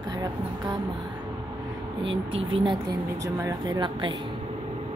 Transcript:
Kaharap ng kama. Yan yung TV natin, medyo malaki-laki.